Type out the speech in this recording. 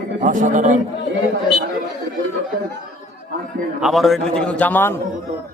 অসাধারণ। আবারও রেড দিচ্ছে কিন্তু জামান।